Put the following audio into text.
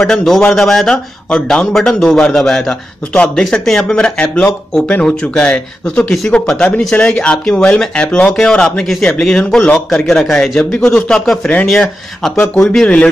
Button 2 बार दबाया था और डाउन बटन 2 बार दबाया था। दोस्तों आप देख सकते हैं यहाँ पे मेरा app lock open हो चुका है। दोस्तों किसी को पता भी नहीं चला है कि आपके मोबाइल में ऐप लॉक है और आपने किसी एप्लीकेशन को लॉक करके रखा है। जब भी कोई दोस्तों आपका फ्रेंड या आपका कोई भी रिलेटिव